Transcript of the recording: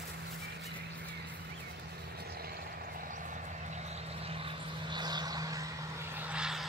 (no speech)